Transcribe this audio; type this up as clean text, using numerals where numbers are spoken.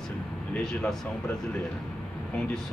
Legislação brasileira. Condições.